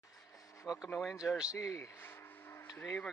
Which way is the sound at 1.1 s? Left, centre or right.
Centre.